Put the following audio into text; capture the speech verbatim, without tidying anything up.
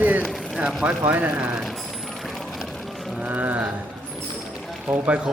อ่าถอยถอยนะอ่า อ่า โค้งไปโค้ง